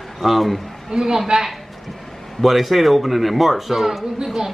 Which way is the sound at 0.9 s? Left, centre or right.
Centre.